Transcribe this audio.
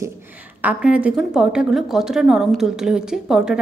আপনারা দেখুন পরোটাগুলো কতটা নরম তুলতুলে হচ্ছে। পরোটাটা।